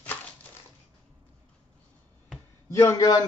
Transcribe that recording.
Young Gun